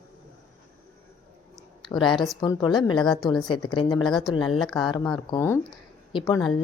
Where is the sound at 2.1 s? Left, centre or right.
Centre.